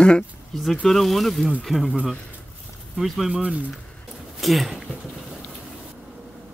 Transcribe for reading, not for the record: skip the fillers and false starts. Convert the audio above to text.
He's like, I don't want to be on camera. Where's my money? Get it.